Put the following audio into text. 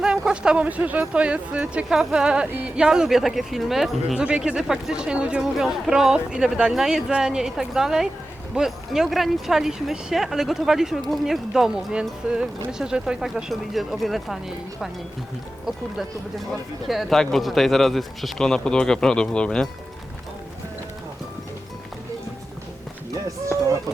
Dają koszta, bo myślę, że to jest ciekawe i ja lubię takie filmy. Lubię, kiedy faktycznie ludzie mówią wprost, ile wydali na jedzenie i tak dalej, bo nie ograniczaliśmy się, ale gotowaliśmy głównie w domu, więc myślę, że to i tak zawsze wyjdzie o wiele taniej i fajniej. O kurde, tu będzie chyba scary. Tak, bo tutaj zaraz jest przeszklona podłoga prawdopodobnie. Jest szklana.